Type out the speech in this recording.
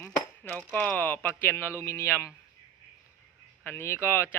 แล้วก็ปะเก็นอลูมิเนียม อันนี้ก็จะ